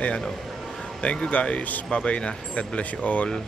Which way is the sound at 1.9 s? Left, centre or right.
Left.